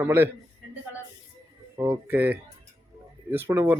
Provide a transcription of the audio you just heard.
நம்மளே okay use பண்ண ஒரு.